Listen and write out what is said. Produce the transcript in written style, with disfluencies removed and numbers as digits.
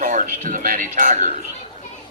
Charge to the Many Tigers.